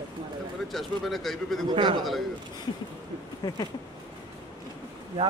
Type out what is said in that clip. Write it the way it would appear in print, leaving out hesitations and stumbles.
मैंने चश्मे पहने, कहीं पे भी देखो क्या पता लगेगा।